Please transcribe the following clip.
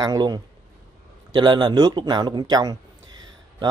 Ăn luôn. Cho nên là nước lúc nào nó cũng trong. Đó.